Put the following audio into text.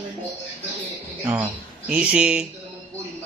Oh, easy.